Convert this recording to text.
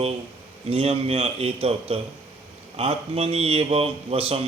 નિયમ્ય એતત આત્મનિ એવ વશમ.